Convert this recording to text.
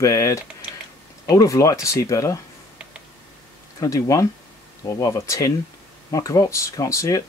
Bad. I would have liked to see better. Can I do 1? Or rather 10 microvolts? Can't see it.